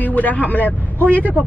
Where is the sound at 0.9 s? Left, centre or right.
Right.